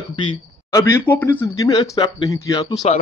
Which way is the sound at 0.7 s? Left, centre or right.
Centre.